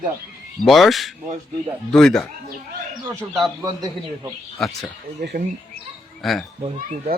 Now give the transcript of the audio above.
বয়স? বয়স দুই দাঁত। দুই দাঁত। দর্শক দাঁতগুলো দেখে নিবে সব। আচ্ছা। এই দেখেন। হ্যাঁ। বয়স দুই দাঁত।